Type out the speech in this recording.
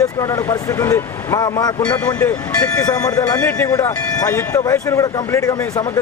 చేసుకున్నటువంటి పరిస్థితి ఉంది. మాకున్నటువంటి శక్తి సామర్థ్యాలన్నింటినీ కూడా, మా యుక్త వయసును కూడా కంప్లీట్గా మేము సమగ్ర.